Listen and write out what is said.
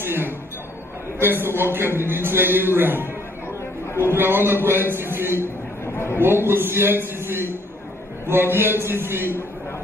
Pɛ sɛ wɔka biribi kyerɛ yɛn wura. Wɔkura wɔn mako atifi, wɔn nkosua atifi, borɔdeɛ atifi.